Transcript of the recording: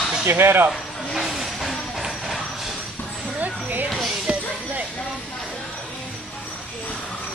Pick your head up. You look weird when he does it. He's like.